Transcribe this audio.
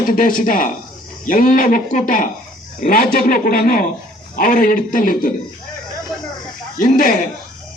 ದೇಶದ ಎಲ್ಲ ಒಕ್ಕೂಟ ರಾಜ್ಯಗಳು ಕೂಡ ಅವರ ಹಿಡಿತದಲ್ಲಿರ್ತದೆ. ಹಿಂದೆ.